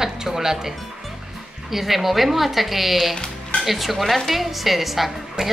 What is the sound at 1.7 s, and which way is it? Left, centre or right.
A woman's voice, centre.